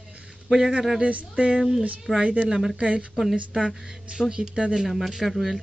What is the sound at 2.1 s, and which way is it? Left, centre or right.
Speech, right.